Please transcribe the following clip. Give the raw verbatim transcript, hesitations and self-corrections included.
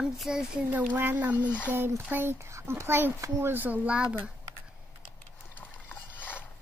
I'm just in the random game playing. I'm playing Forza Lava.